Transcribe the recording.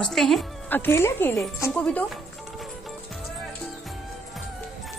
पहुंचते हैं। अकेले अकेले हमको भी तो।